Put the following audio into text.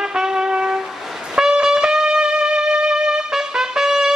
(no speech)